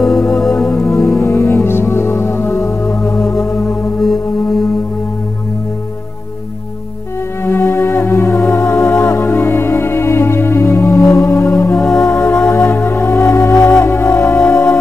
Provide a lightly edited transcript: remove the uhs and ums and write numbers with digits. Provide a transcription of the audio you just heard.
(no speech)